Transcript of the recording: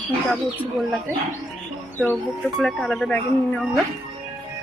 যাবো হচ্ছে গোল্লাতে। তো বুকটা ফুল একটা আলাদা ব্যাগে নিয়ে নেওয়া হলো।